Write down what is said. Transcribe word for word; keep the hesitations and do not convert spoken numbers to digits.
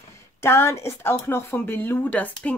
Dann ist auch noch von Bilou das Pink.